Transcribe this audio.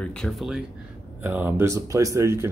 Very carefully. There's a place there you can